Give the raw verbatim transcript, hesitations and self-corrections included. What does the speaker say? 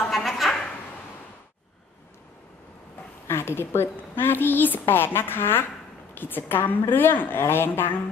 กันนะคะ อ่าเดี๋ยวเปิดหน้าที่ ยี่สิบแปด นะคะ กิจกรรมเรื่องแรงดัง